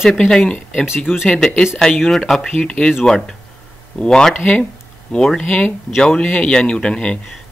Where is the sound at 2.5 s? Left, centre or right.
Centre.